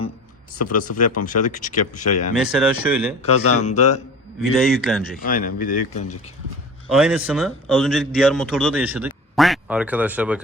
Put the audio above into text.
Sıfıra sıfır yapmamışlar da küçük yapmışlar yani. Mesela şöyle. Kazanda vidaya yüklenecek. Aynen, vidaya yüklenecek. Aynısını az önce diğer motorda da yaşadık. Arkadaşlar bakın.